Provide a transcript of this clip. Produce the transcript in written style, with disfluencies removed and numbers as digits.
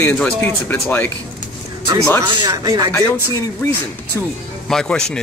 Enjoys pizza, but it's like too much. I mean, I don't see any reason to. My question